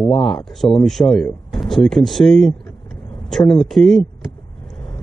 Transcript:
Lock. So let me show you. So you can see, turning the key,